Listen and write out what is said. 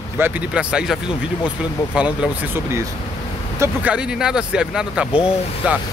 Que vai pedir para sair, já fiz um vídeo mostrando, falando para você sobre isso. Então pro Carille nada serve, nada tá bom, tá.